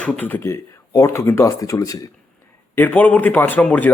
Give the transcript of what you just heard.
সূত্র থেকে অর্থ কিন্তু আসতে চলেছে। এর পরবর্তী 5 নম্বর যে